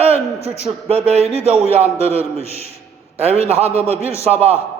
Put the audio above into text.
En küçük bebeğini de uyandırırmış. Evin hanımı bir sabah.